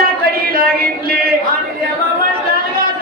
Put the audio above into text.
कडी लागितली. आणि देवा.